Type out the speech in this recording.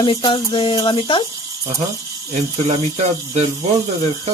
Mitad de la mitad. Ajá. Entre la mitad del borde del